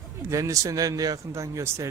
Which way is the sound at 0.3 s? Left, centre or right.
Right.